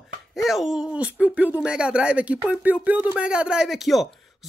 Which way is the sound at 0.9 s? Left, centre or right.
Right.